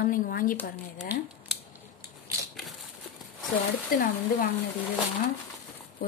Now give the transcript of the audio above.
நீங்கள் வாங்கி பாருங்கள் இதை. ஸோ அடுத்து நான் வந்து வாங்கினது இதுதான்.